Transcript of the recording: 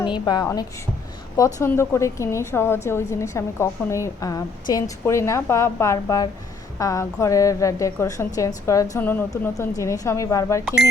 বা অনেক পছন্দ করে কিনি, সহজে ওই জিনিস আমি কখনোই চেঞ্জ করি না বা বারবার ঘরের ডেকোরেশন চেঞ্জ করার জন্য নতুন নতুন জিনিস আমি বারবার কিনি।